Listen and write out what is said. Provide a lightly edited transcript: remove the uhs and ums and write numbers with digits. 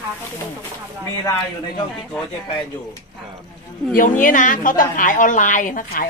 มีไลน์อยู่ในช่องจิโกเจแปนอยู่ เดี๋ยวนี้นะเขาต้องขายออนไลน์เขาขาย